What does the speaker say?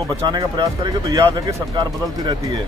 बचाने का प्रयास करेंगे तो याद रखिए सरकार बदलती रहती है।